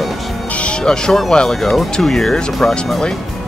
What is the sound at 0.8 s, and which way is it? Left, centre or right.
Speech, centre.